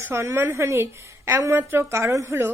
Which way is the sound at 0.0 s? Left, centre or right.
Right.